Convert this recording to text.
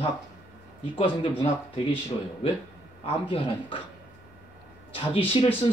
이과생들 문학 되게 싫어해요. 왜? 암기하라니까. 자기 시를 쓴.